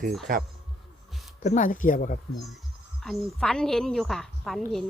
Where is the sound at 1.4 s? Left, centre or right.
Left.